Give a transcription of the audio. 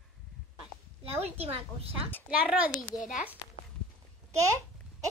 La última cosa, las rodilleras, que